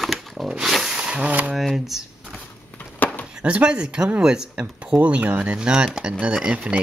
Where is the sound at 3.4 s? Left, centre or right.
Right.